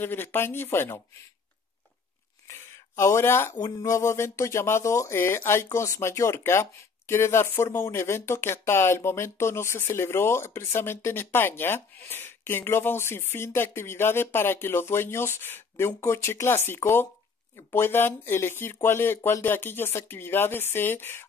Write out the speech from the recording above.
Driver Spain. Y bueno, ahora un nuevo evento llamado Icons Mallorca quiere dar forma a un evento que hasta el momento no se celebró precisamente en España, que engloba un sinfín de actividades para que los dueños de un coche clásico puedan elegir cuál de aquellas actividades se